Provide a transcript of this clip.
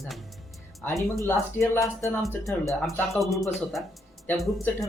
झालं. आणि मग लास्ट इयरला असताना आमचं ठरलं, आमचा अख्खा ग्रुपच होता, त्या ग्रुपचं ठरलं.